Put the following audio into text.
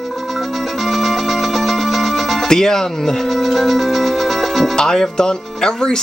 The end. I have done every